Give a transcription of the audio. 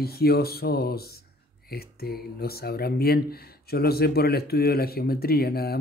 Religiosos lo sabrán bien. Yo lo sé por el estudio de la geometría, nada.